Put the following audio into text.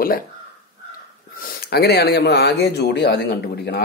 അല്ലേ? അങ്ങനെയാണെങ്കിൽ നമ്മൾ ആകെ ജോഡി ആദ്യം കണ്ടുപിടിക്കണം.